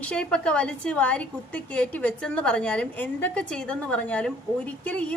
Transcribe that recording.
ഷേപ്പൊക്കെ വലിച്ച് വാരി കുത്തി കയറ്റി വെച്ചെന്ന് പറഞ്ഞാലും എന്തൊക്കെ ചെയ്തെന്ന് പറഞ്ഞാലും ഒരിക്കലും ഈ